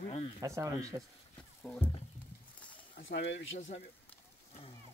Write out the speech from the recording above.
حسن میشه. حسن میشه.